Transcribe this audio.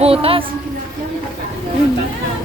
Butas.